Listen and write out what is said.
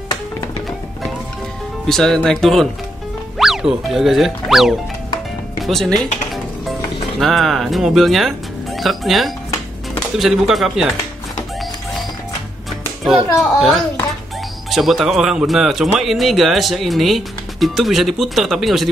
Bisa naik turun. Tuh ya guys ya. Tuh. Terus ini. Nah, ini mobilnya, truknya. Itu bisa dibuka kapnya. Tuh, ya. Bisa buat taruh orang benar. Cuma ini guys, yang ini itu bisa diputar tapi nggak bisa.